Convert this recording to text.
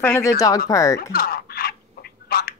Front of the dog park.